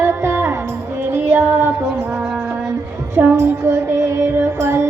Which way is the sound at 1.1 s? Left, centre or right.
Right.